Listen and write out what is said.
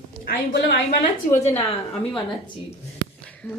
আমি বললাম আমি বানাচ্ছি, বলছে না আমি বানাচ্ছি।